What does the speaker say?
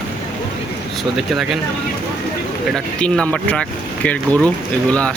So দেখতে থাকেন, এটা 3 নাম্বার ট্রাকের গরু এগুলা।